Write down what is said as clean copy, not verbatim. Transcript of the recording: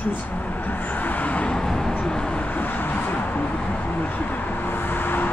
주 상황 등 수도 단계 주 신문 등 고급 통을 시작했다.